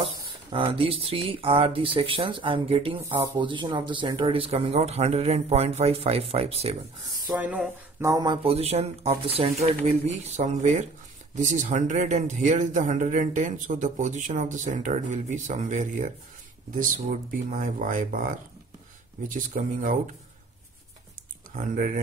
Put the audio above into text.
These three are the sections. I am getting a position of the centroid is coming out 100.5557. So I know now my position of the centroid will be somewhere. This is 100 and here is the 110. So the position of the centroid will be somewhere here. This would be my y bar, which is coming out 100.